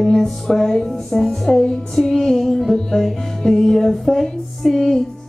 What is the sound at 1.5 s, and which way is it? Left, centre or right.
Music, centre.